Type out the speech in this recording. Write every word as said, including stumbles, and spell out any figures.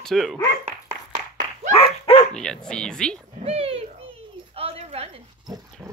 Too. You got Z Z. Baby. Oh, they're running.